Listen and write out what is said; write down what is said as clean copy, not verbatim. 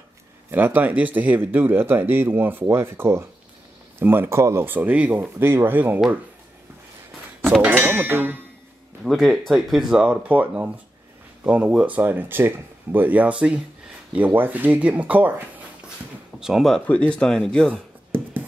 And I think this the heavy duty. I think these the one for wifey car in Monte Carlo. So these right here gonna work. So what I'm gonna do, take pictures of all the part numbers, go on the website and check them. But y'all see, yeah, wifey did get my cart. So I'm about to put this thing together.